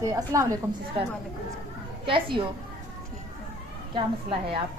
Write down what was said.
अस्सलाम वालेकुम सिस्टर। कैसी हो? क्या मसला है आपका?